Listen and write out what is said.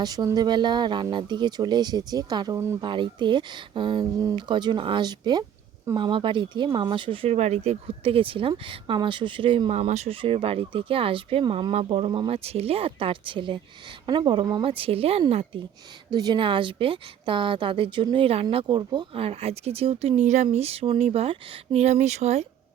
সন্ধেবেলা রান্নার দিকে চলে এসেছি, কারণ বাড়িতে কজন আসবে মামা বাড়ি দিয়ে, মামা শ্বশুর বাড়িতে ঘুরতে গেছিলাম। মামা শ্বশুরের বাড়ি থেকে আসবে মামা, বড় মামা ছেলে আর তার ছেলে, মানে বড় মামা ছেলে আর নাতি দুজনে আসবে। তা তাদের জন্যই রান্না করব। আর আজকে যেহেতু নিরামিষ, শনিবার নিরামিষ হয়।